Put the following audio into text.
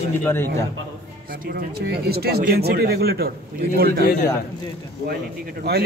Indicator এইটা। Stitch density regulator, ওই গোলটা। Oil indicator. Oil.